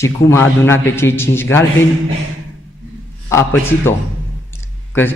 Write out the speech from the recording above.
Și cum a adunat pe cei 5 galbeni, a pățit-o. Că